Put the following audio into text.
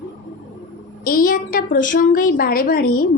এই একটা প্রসঙ্গেই বারে বারে।